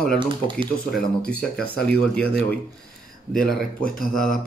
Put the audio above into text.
Hablar un poquito sobre la noticia que ha salido el día de hoy de las respuestas dadas.